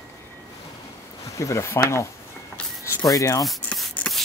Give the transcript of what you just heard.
Give it a final spray down.